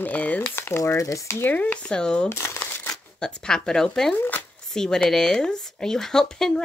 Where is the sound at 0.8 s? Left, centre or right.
Left.